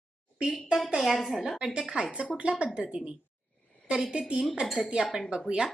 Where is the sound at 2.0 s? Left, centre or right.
Right.